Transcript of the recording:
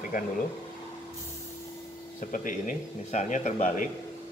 Matikan dulu. Seperti ini, misalnya terbalik.